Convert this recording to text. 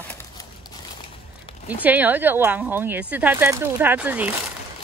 以前有一个网红也是他在录他自己。